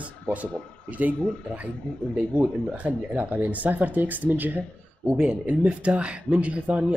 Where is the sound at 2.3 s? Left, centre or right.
Right.